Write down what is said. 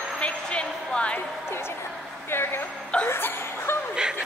Make Jin fly. Here we go.